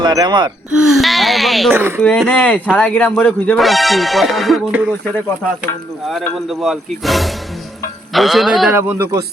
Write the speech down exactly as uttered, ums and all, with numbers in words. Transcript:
রে আমার। আরে বন্ধু, তুই এনে সারা গ্রাম ভরে খুঁজে বেড়াচ্ছি, কথা আছে বন্ধু, তোর সাথে কথা আছে বন্ধু। আরে বন্ধু বল, কি কর? বসে নয় দাঁড়া বন্ধু।